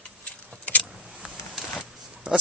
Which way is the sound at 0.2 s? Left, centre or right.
Left.